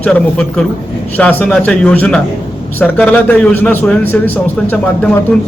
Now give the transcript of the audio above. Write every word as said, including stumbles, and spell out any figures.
उपचार मोफत करू. शासनाच्या योजना, सरकारला त्या योजना स्वयंसेवी संस्थांच्या माध्यमातून.